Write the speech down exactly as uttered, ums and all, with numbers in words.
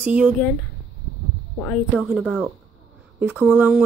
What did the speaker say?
See you again? What are you talking about? We've come a long way.